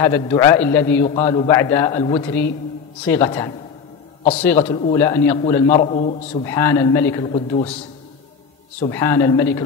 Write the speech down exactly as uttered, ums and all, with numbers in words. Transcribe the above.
هذا الدعاء الذي يقال بعد الوتر صيغتان. الصيغة الأولى أن يقول المرء: سبحان الملك القدوس، سبحان الملك.